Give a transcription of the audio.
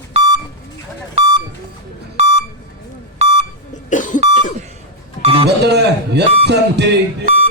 ಇನ್ನು ಒಂದೆಡೆ SMT.